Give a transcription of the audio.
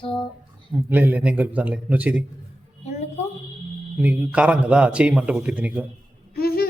లే లే, నేను కలుపుతానులే, నువ్వు చేది. ఎందుకు? నీకు కారం కదా, చేయి మంట పుట్టింది నీకు.